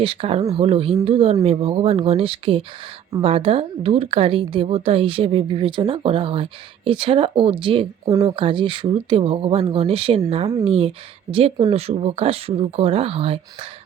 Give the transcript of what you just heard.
কারণ হলো হিন্দু ধর্মে ভগবান গণেশকে বাধা দূরকারী দেবতা হিসেবে বিবেচনা করা হয়। এছাড়াও যে কোনো কাজের শুরুতে ভগবান গণেশের নাম নিয়ে যে কোনো শুভ কাজ শুরু করা হয়।